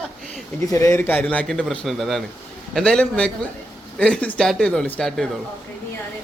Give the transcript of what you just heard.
എനിക്ക് ചെറിയൊരു കരുനാക്കിന്റെ പ്രശ്നമുണ്ട്, അതാണ്. എന്തായാലും മേക്കപ്പ് സ്റ്റാർട്ട് ചെയ്തോളൂ, സ്റ്റാർട്ട് ചെയ്തോളൂ. ഓക്കെ, ഇനി ഞാൻ.